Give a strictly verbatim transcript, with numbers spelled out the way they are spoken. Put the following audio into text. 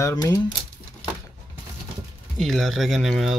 Army y la Reg N M A.